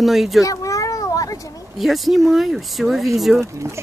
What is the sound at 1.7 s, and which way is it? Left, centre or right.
Speech, centre.